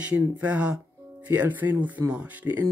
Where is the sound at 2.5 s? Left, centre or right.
Right.